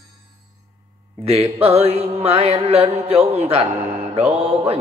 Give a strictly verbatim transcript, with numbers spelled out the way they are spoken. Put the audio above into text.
Điệp ơi mai anh lên chốn thành đô có.